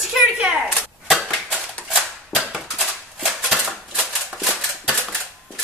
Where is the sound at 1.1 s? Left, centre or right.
Centre.